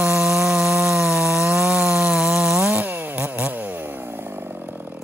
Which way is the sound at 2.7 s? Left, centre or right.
Right.